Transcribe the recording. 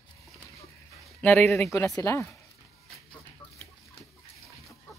Naririnig ko na sila.